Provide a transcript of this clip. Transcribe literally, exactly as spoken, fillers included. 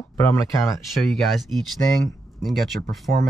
But I'm gonna kinda show you guys each thing. You got your performance.